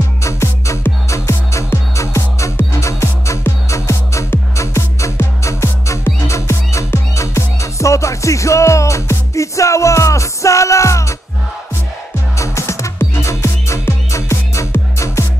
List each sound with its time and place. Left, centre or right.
0.2 s music: left
12.4 s music: left